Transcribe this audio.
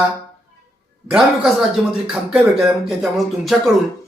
ग्रामविकास राज्यमंत्री खमक्या भेटायला, म्हणून त्यामुळे तुमच्याकडून.